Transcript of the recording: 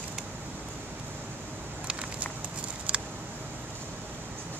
(no speech)